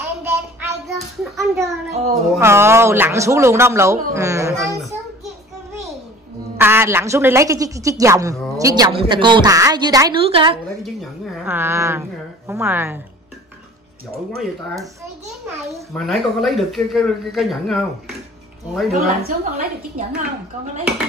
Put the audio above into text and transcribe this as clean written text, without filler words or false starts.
And then I go under like Ồ, lặn xuống luôn đó ông Lụ. Ừ. I xuống get the ring. À, lặn xuống để lấy cái chiếc vòng, chiếc vòng cô thả dưới đáy nước á. Ồ, lấy cái chiếc nhẫn hả? À, đúng rồi. Giỏi quá vậy ta. Cái này. Mà nãy con có lấy được cái nhẫn không? Con lấy được không? Con lặn xuống con lấy được chiếc nhẫn không? Con có lấy được.